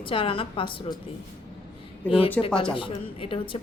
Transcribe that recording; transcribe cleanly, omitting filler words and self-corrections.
4 আনা 5 রতি। এটা হচ্ছে 5 আনা। এটা হচ্ছে।